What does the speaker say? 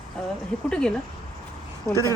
हे कुठे गेलं?